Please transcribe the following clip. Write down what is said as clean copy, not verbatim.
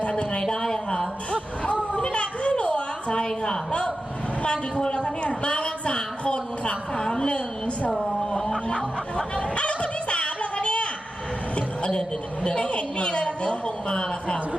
ทำยังไงได้อะคะ โอ้พี่นางข้าหลวง ใช่ค่ะ แล้วมากี่คนแล้วคะเนี่ย มากัน3 คนค่ะ 3 1 2อ้าวแล้วคนที่สามแล้วคะเนี่ย เดี๋ยว ไม่เห็นมีเลยล่ะคะ เดี๋ยวคงมาละค่ะ